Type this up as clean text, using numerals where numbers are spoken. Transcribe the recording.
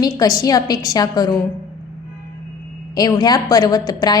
मी कशी अपेक्षा करू? एवढ्या पर्वतप्राय.